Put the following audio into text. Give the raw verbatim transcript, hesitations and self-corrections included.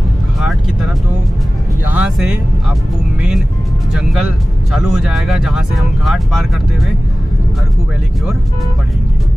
घाट की तरफ। तो यहाँ से आपको मेन जंगल चालू हो जाएगा, जहाँ से हम घाट पार करते हुए अरकू वैली की ओर बढ़ेंगे।